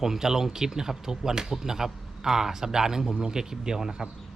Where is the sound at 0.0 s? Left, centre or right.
Centre.